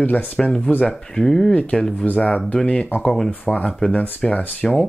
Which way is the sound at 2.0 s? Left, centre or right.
Left.